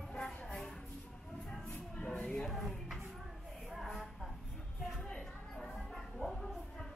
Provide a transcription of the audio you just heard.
Brush ay. Bata.